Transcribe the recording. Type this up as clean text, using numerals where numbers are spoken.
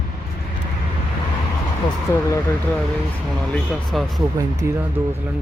اس توں اگلا ٹریکٹر آ گیا جی سونالیکا 735 دا، دو سلنڈر۔